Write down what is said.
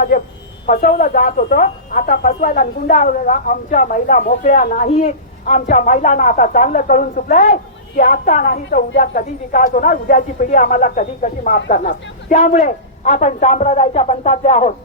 जे फसवलं जात होतं, आता फसवायला आणि गुंडाळायला आमच्या महिला मोकळ्या नाही. आमच्या महिलांना आता चांगलं कळून चुकलंय की आता नाही तर उद्या कधी विकास होणार, उद्याची पिढी आम्हाला कधी कशी माफ करणार. त्यामुळे आपण संप्रदायाच्या पंथातले आहोत.